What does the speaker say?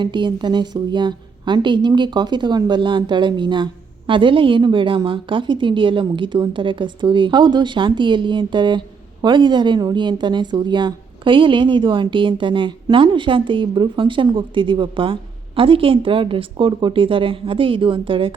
Aunty ಅಂತಾನೆ ಸೂರ್ಯ. Aunty, ನಿಮಗೆ coffee ತಗೊಂಡು ಬರಲ್ಲ ಅಂತಾಳೆ ಮೀನಾ. ಅದೆಲ್ಲ ಏನು ಬೇಡಮ್ಮ, ಕಾಫಿ ತಿಂಡಿ ಎಲ್ಲ ಮುಗೀತು ಅಂತಾರೆ ಕಸ್ತೂರಿ. ಹೌದು, ಶಾಂತಿ ಎಲ್ಲಿ ಅಂತಾರೆ. ಒಳಗಿದ್ದಾರೆ ನೋಡಿ ಅಂತಾನೆ ಸೂರ್ಯ. ಕೈಯಲ್ಲಿ ಏನಿದು ಆಂಟಿ ಅಂತಾನೆ. ನಾನು ಶಾಂತಿ ಇಬ್ಬರು ಫಂಕ್ಷನ್ಗೆ ಹೋಗ್ತಿದ್ದೀವಪ್ಪ, ಅದಕ್ಕೆ ಅಂತ ಡ್ರೆಸ್ ಕೋಡ್ ಕೊಟ್ಟಿದ್ದಾರೆ, ಅದೇ ಇದು ಅಂತಾಳೆ.